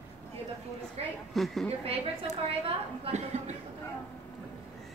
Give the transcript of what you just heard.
Yeah, the food is great. Your favorite so far, Eva? Un plato favorito tuyo?